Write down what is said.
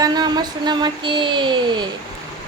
আমার সোনামাকে।